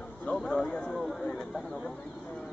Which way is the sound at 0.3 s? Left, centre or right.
Centre.